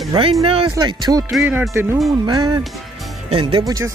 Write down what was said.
Right now it's like 2, 3 in the afternoon, man. And they were just